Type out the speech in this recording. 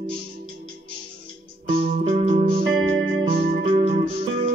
(no speech)